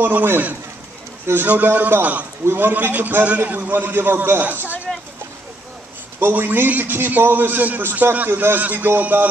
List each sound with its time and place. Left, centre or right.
0.0 s a man's voice: right
2.7 s a man's voice: right
6.3 s a man's voice: right